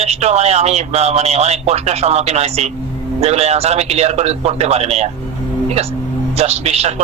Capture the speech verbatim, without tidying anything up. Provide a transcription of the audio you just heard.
মানে আমি মানে অনেক প্রশ্নের সম্মুখীন হয়েছি যেগুলো অ্যান্সার আমি ক্লিয়ার করে করতে পারিনি, ঠিক আছে, জাস্ট বিশ্বাস।